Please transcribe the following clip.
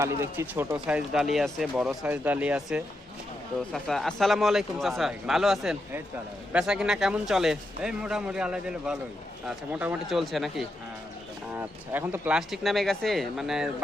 ডালি দেখছি, ছোট সাইজ ডালি আছে, বড় সাইজ ডালি আছে। তো চাচা আসসালামু আলাইকুম। চাচা ভালো আছেন? এই তো আল্লাহ। বেচা কিনা কেমন চলে? এই মোটামুটি আল্লাহ দিলে ভালোই। আচ্ছা, মোটামুটি চলছে নাকি? হ্যাঁ। আচ্ছা, এখন তো প্লাস্টিক নামে গেছে, মানে।